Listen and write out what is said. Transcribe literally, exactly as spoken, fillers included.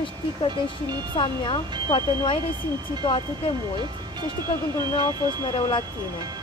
Știi că, deși lipsa mea poate nu ai resimțit-o atât de mult, să știi că gândul meu a fost mereu la tine.